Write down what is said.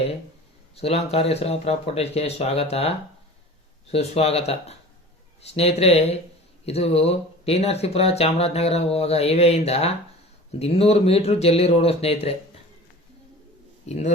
ಸುಲಂಕಾರೇಶ್ವರ ಪ್ರಾಪರ್ಟೀಸ್ಗೆ ಸ್ವಾಗತ, ಸುಸ್ವಾಗತ. ಸ್ನೇಹಿತರೆ, ಇದು ಟಿ ನರಸೀಪುರ ಚಾಮರಾಜನಗರ ಹೋಗುವ ಹೈವೇಯಿಂದ ಒಂದು 200 ಮೀಟ್ರು ಜಲ್ಲಿ ರೋಡು ಸ್ನೇಹಿತರೆ. 200.